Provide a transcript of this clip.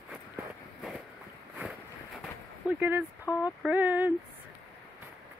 Look at his paw prints.